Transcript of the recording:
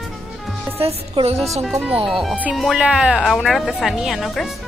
Estas cruces son como... simula a una artesanía, ¿no crees?